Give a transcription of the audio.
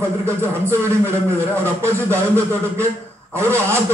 Agriculture Hamsaveeni madam ಇದ್ದಾರೆ. ಅವ್ರ ಅಪ್ಪಾಜಿ ದಾಳಿಂಬೆ ತೋಟಕ್ಕೆ ಅವರು 6.